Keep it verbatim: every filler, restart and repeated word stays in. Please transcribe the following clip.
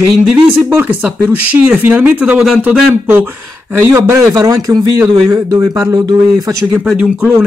Indivisible, che sta per uscire finalmente dopo tanto tempo. Eh, io a breve farò anche un video dove, dove parlo, dove faccio il gameplay di un clone.